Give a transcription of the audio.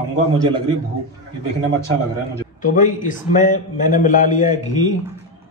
मुझे लग रही भूख, ये देखने में अच्छा लग रहा है मुझे। तो भाई इसमें मैंने मिला लिया है घी।